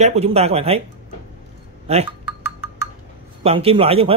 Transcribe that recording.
Của chúng ta các bạn thấy đây, bằng kim loại chứ không phải.